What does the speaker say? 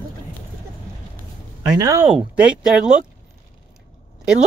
I know. They look. It looks.